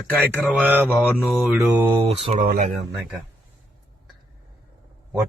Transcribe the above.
काय करावा भावांनो, व्हिडिओ सोडावा लागणार नाही का?